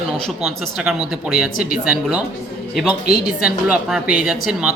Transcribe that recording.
950 টাকার মধ্যে পড়ে যাচ্ছে ডিজাইনগুলো এবং এই ডিজাইনগুলো আপনারা পেয়ে যাচ্ছেন।